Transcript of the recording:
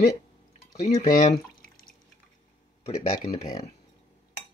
Clean your pan, put it back in the pan.